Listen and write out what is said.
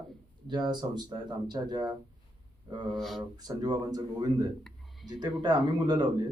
ज्या संस्था आहेत, आमच्या ज्या संजूबाबांचं गोविंद आहे, जिथे कुठे आम्ही मुलं लावली आहेत.